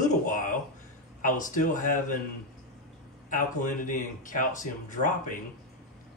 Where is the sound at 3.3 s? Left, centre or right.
Left.